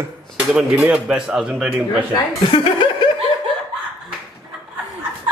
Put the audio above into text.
Give me your best Arjun Reddy impression.